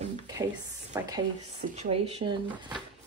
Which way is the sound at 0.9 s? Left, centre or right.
Centre.